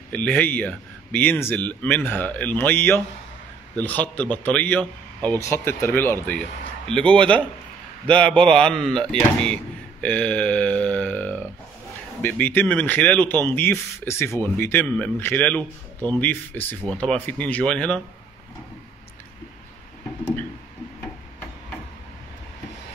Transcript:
اللي هي بينزل منها المية للخط البطارية أو الخط التربية الأرضية. اللي جوه ده عبارة عن يعني بيتم من خلاله تنظيف السيفون، بيتم من خلاله تنظيف السيفون. طبعا في اتنين جوان هنا.